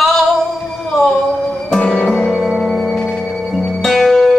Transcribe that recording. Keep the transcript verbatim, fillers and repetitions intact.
Oh.